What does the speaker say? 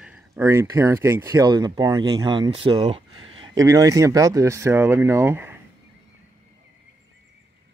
Or any parents getting killed in the barn getting hung. So if you know anything about this, let me know.